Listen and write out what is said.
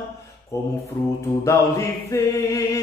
como fruto da oliveira.